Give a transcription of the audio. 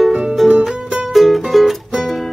(no speech)